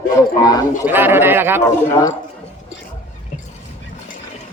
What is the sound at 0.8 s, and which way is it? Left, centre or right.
Speech, centre.